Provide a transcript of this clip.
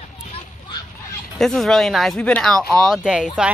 This is really nice. We've been out all day, so I